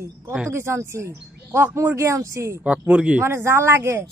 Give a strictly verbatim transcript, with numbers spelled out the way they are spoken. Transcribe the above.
কত কিছু আনছি, কক মুরগি আনছি। কক মুরগি মানে যা লাগে।